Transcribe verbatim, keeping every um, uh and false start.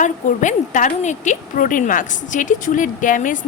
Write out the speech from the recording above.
করবেন দারুণ একটি প্রোটিন মাস্ক, যেটি চুলের ড্যামেজ।